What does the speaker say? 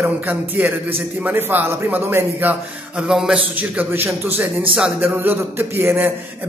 Era un cantiere 2 settimane fa, la prima domenica avevamo messo circa 200 sedie in sala ed erano già tutte piene.